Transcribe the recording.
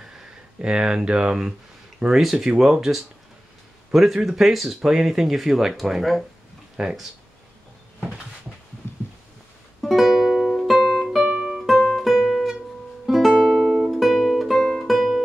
And Maurice, if you will, just put it through the paces. Play anything you feel like playing. All right. Thanks.